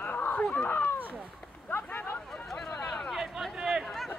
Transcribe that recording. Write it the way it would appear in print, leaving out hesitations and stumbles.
Kurczę.